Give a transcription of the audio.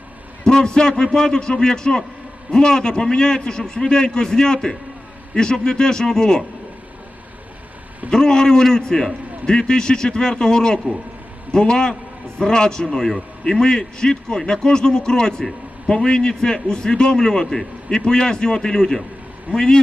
Про всяк випадок, щоб якщо влада поміняється, щоб швиденько зняти і щоб не дешево було. Друга революція 2004 року була зрадженою. І ми чітко на кожному кроці повинні це усвідомлювати і пояснювати людям. Мені